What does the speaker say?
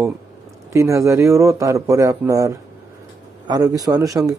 3000 euro, তারপরে আপনার আরো কিছু আনুষঙ্গিক।